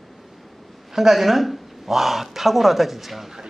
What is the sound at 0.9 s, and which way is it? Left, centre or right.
Speech, centre.